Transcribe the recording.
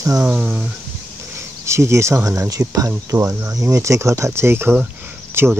细节上很难去判断啊，因为这一颗旧的。